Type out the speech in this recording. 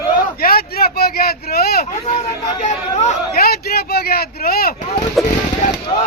ಗೆದ್ರಪ್ಪ ಗೆದ್ರು, ಗೆದ್ರಪ್ಪ ಗೆದ್ರು.